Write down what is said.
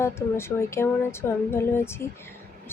তোমরা সবাই কেমন আছো? আমি ভালো আছি।